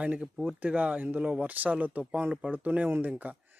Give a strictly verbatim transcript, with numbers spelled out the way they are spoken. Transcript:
ఆయనకి పూర్తిగా ఇందులో వర్షాలు తుఫాన్లు పడుతూనే ఉంది ఇంకా.